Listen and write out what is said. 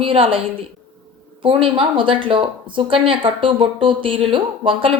ఆత్మీయురాలయ్యింది. పూర్ణిమ మొదట్లో సుకన్య కట్టు బొట్టు తీరులు వంకలు.